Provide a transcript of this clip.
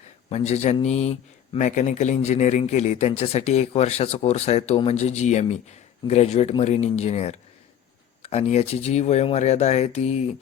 म्हणजे ज्यांनी mechanical engineering केली त्यांच्यासाठी एक वर्षाचा कोर्स आहे, तो म्हणजे GME, graduate marine engineer. आणि याची जी वयोमर्यादा आहे ती